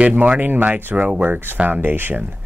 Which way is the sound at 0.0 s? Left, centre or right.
Right.